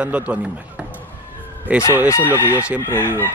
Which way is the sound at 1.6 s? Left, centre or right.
Right.